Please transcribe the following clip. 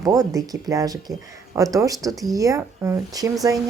Або дикі пляжики. Отож тут є чим зайнятися.